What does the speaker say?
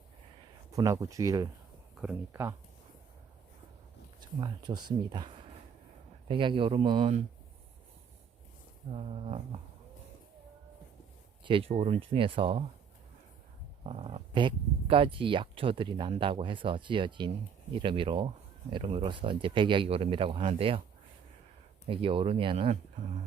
분화구 주위를 그러니까 정말 좋습니다. 백약이 오름은 제주 오름 중에서 100가지 약초들이 난다고 해서 지어진 이름으로서 이제 백약이 오름이라고 하는데요. 여기 오르면은